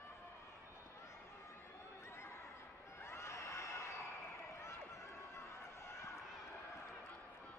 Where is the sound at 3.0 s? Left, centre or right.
Left.